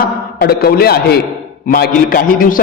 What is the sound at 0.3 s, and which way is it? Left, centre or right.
A man's voice, left.